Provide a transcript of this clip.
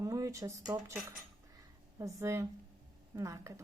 Формуючи стовпчик з накидом.